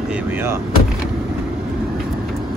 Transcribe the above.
Here we are.